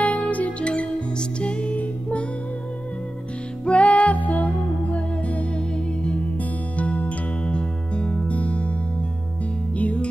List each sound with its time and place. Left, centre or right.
0.0 s music: left
3.6 s music: left
6.8 s music: left
9.8 s music: left